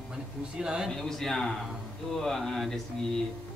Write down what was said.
Banyak fungsi lah kan. Banyak fungsi ha. Tu dari segi.